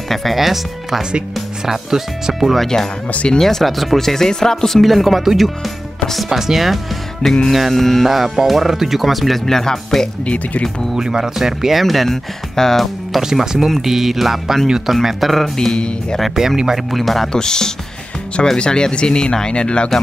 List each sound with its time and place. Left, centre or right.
0.1 s speech: centre
2.6 s speech: centre
4.8 s speech: centre
7.2 s speech: centre
7.5 s speech: centre
9.5 s speech: centre
10.2 s speech: left
11.0 s speech: centre
11.8 s speech: centre
13.2 s speech: centre
15.5 s speech: centre
16.3 s speech: centre
16.9 s speech: centre
17.3 s speech: centre